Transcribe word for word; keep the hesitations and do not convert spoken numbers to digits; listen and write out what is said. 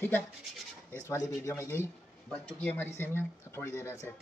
ठीक है, इस वाली वीडियो में यही बन चुकी है हमारी सेवियाँ। अब थोड़ी देर ऐसे।